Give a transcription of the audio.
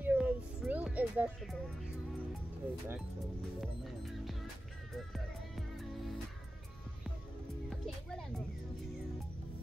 Your own fruit and vegetables. Okay, backfill them, fill them in. Push the dirt back in. Okay, whatever.